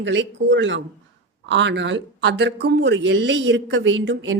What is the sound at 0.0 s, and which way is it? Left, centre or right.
Speech, right.